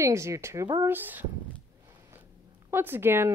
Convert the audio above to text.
Greetings, YouTubers. Once again,